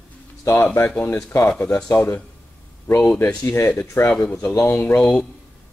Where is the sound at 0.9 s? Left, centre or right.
Left.